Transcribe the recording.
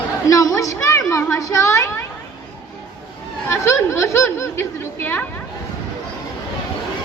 নমস্কার মহাশয়। আসুন বসুন মিসেস রোকেয়া।